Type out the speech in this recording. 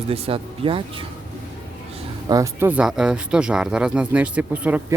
65. Стожар зараз на знижці по 45.